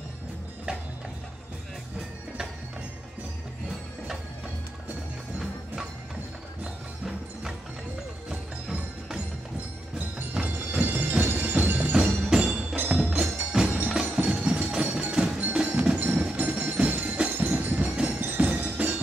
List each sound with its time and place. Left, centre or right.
10.4 s music: right
13.2 s music: centre
13.8 s wood block: centre
15.5 s music: right